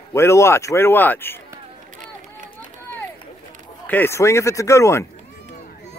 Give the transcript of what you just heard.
Way to watch, way to watch. Okay, swing if it's a good one.